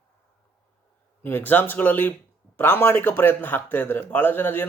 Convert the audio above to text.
ನೀವು ಎಕ್ಸಾಮ್ಸ್ಗಳಲ್ಲಿ ಪ್ರಾಮಾಣಿಕ ಪ್ರಯತ್ನ ಹಾಕ್ತಾ ಇದ್ದರೆ, ಭಾಳ ಜನ ಏನು.